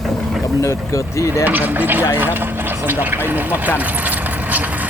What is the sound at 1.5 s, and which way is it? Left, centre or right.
Speech, right.